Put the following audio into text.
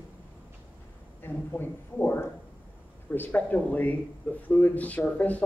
and 0.4, respectively, the fluid surface